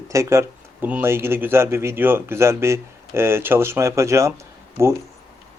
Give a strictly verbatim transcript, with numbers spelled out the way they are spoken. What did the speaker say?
Tekrar bununla ilgili güzel bir video, güzel bir e, çalışma yapacağım. Bu.